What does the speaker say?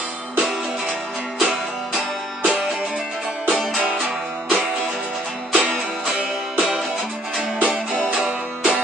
(no speech)